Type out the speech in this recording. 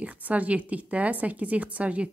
ixtisar getdikdə, 8-i ixtisar getdikdə.